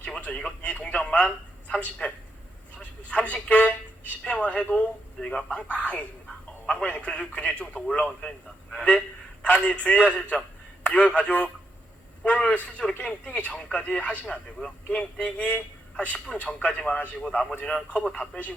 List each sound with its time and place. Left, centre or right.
0.0 s a man's voice: left